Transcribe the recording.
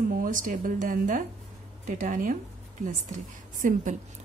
More stable than the titanium +3. Simple.